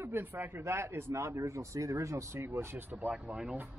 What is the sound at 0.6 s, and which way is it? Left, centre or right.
Speech, right.